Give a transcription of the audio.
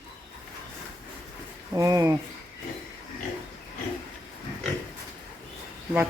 Oh.